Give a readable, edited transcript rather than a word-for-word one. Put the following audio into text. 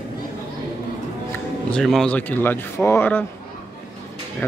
Os irmãos aqui do lado de fora.